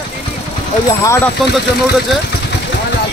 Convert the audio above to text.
এই যে হাট অত্যন্ত জমে উঠেছে।